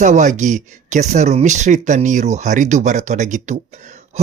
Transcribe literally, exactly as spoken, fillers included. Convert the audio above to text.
ರಭಸವಾಗಿ ಕೆಸರು ಮಿಶ್ರಿತ ನೀರು ಹರಿದು ಬರತೊಡಗಿತು.